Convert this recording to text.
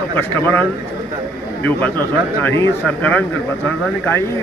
कस्टमरान दिवपाचो आसा, काही सरकारान करपाचो आसा आनी काही.